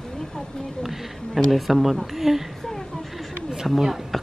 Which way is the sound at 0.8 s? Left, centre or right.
Centre.